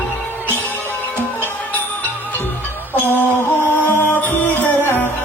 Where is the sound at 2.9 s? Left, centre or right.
Left.